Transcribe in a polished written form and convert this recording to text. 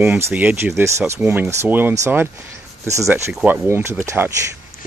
Warms the edge of this, so it's warming the soil inside. This is actually quite warm to the touch.